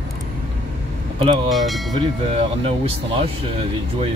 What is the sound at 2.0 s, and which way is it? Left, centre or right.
Speech, right.